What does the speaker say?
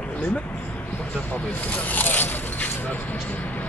لمن؟ وحده طبيب.